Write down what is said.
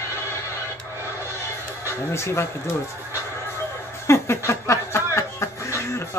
Let me see if I can do it.